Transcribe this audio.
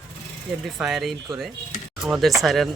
Amplifier in করে। আমাদের siren.